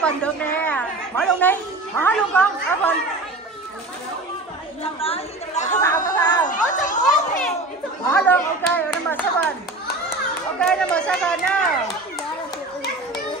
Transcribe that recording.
Được nè, mở luôn đi, mở hết luôn con, open. Có vào, có vào. Mở luôn, ok, number 7. Ok, number 7 nha.